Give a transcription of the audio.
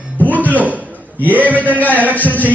బూత్లో ఏ విధంగా ఎలక్షన్.